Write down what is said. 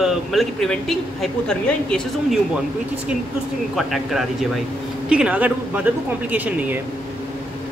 मतलब कि preventing hypothermia in cases of newborn, कोई skin to skin contact करा दीजिए भाई, ठीक है ना, अगर मदर को कॉम्प्लिकेशन नहीं है।